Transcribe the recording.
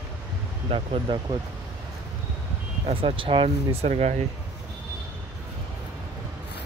दाखवत दाखवत असा छान निसर्ग आहे.